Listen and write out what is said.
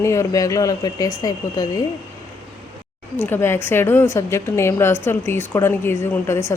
ఎవరి బ్యాగ్లో అలా పెట్టేస్తే అయిపోతుంది. ఇంకా back side subject name రాస్తే వాళ్ళు తీసుకోవడానికి ఈజీగా ఉంటుంది.